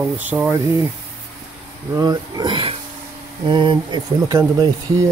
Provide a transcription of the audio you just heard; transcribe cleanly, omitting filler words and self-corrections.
Along the side here, right, and if we look underneath here,